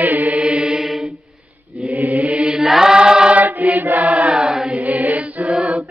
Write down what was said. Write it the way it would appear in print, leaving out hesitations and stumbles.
ఈలాటిదా యేసు.